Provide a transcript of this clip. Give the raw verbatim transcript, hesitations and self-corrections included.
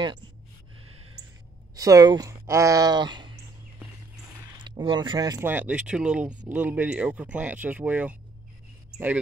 So uh, I'm gonna transplant these two little little bitty okra plants as well. Maybe.